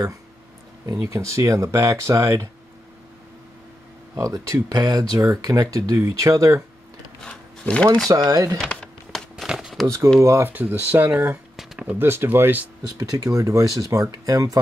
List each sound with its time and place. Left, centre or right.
1.0 s speech: right
4.2 s speech: right
7.2 s speech: centre
8.1 s speech: right
9.5 s a sound: centre
9.8 s speech: right
10.5 s speech: right
12.9 s speech: right